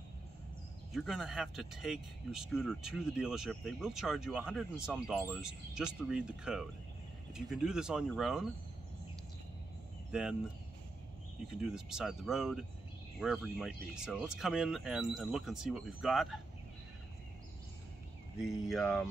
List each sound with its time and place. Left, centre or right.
0.9 s speech: centre
10.1 s speech: centre
11.6 s speech: centre
18.4 s speech: centre